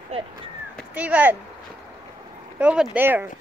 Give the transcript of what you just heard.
Steven, over there.